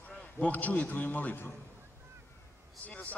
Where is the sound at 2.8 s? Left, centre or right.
Left.